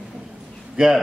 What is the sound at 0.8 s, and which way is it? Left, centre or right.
Speech, centre.